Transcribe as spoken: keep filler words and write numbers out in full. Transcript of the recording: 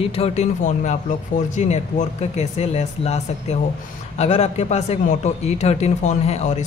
ई thirteen phone में आप लोग four G network कैसे लेस ला सकते हो। अगर आपके पास एक मोटो ई थर्टीन फ़ोन है और इस।